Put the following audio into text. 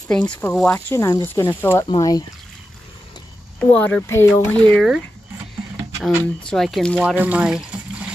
Thanks for watching. I'm just going to fill up my water pail here so I can water my